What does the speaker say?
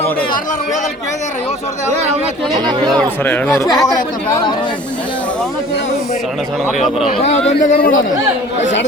7200. ಸಣ್ಣ ಸಣ್ಣ ಮರಿ ವ್ಯಾಪಾರ.